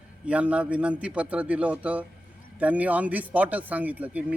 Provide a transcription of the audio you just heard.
यांना विनंतीपत्र दिलं होतं. त्यांनी ऑन the स्पॉटच सांगितलं की मी.